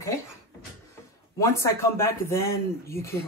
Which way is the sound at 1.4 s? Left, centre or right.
Centre.